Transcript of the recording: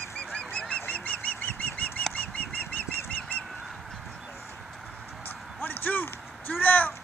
1 and 2, 2 down.